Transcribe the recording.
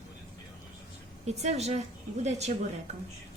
І це вже буде чебуреком.